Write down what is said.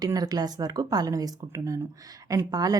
1.5 glass వరకు పాలను వేసుకుంటున్నాను. అండ్ పాలు.